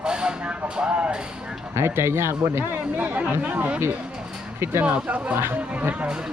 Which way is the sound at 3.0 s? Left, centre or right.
Right.